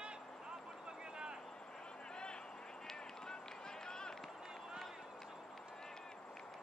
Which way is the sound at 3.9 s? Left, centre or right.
Centre.